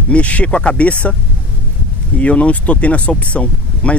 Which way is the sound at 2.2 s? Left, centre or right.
Left.